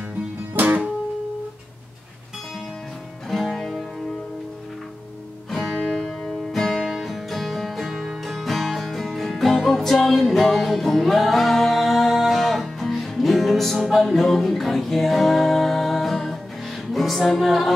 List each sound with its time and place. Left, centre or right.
0.6 s music: right
3.3 s music: centre
5.5 s music: centre